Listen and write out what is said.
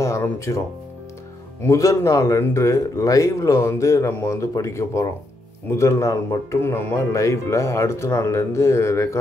ஆரம்பிச்சிடும். முதல் நாள் அன்று லைவில் வந்து நம்ம வந்து படிக்க போகிறோம். முதல் நாள் மட்டும் நம்ம லைவில், அடுத்த நாள்லேருந்து ரெக்கார்ட்.